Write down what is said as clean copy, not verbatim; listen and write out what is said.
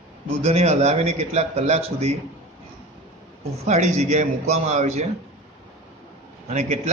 દૂધને હલાવીને કેટલાક કલાક સુધી હુંફાળી જગ્યાએ મૂકવામાં આવે છે અને કેટલાક.